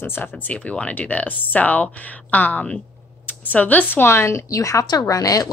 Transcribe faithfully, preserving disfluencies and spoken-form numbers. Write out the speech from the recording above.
And stuff and see if we want to do this. So, um, so this one, you have to run it.